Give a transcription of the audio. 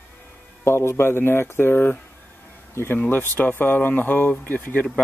Bottles by the neck there. You can lift stuff out on the hoe if you get it.